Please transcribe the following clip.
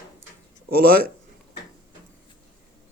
Olay.